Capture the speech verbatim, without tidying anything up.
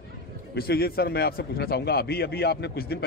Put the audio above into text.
Vishwajeet sir, मैं आपसे पूछना चाहूंगा, अभी अभी आपने कुछ दिन।